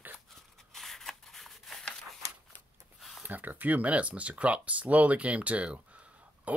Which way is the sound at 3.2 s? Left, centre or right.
Right.